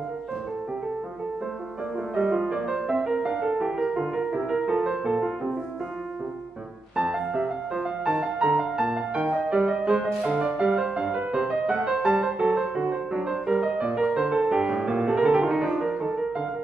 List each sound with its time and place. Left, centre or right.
2.1 s music: centre
7.0 s music: centre
16.0 s music: centre